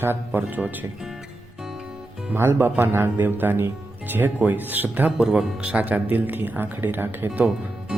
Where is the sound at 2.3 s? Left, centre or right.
Right.